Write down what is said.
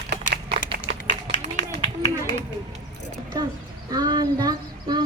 அனைவருக்கும் வணக்கம். நான் தான். நான்.